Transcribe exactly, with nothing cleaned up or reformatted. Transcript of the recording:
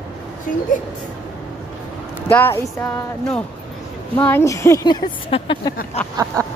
Singgit. Gaisano. Manginas.